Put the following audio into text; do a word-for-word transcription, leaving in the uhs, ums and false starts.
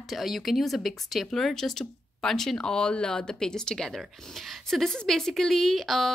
Uh, you can use a big stapler just to punch in all uh, the pages together. So this is basically uh,